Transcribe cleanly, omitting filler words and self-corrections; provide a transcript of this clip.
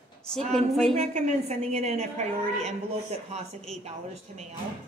Shipping We free. Recommend sending it in a priority envelope that costs like $8 to mail.